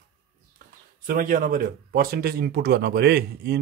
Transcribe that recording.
सुरुमा के गर्नु पर्यो? पर्सेन्टेज इनपुट गर्नु पर्यो है।